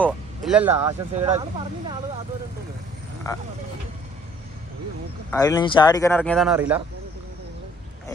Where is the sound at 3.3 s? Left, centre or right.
Centre.